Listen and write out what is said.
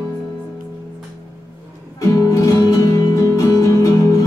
(no speech)